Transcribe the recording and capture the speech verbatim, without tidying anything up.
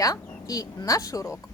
І наш урок.